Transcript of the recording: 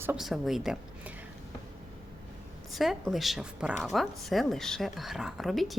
Все вийде. Це лише вправа, це лише гра. Робіть.